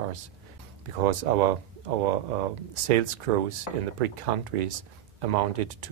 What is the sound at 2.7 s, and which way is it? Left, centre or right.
Speech, right.